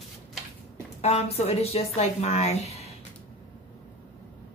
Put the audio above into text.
So it is just like my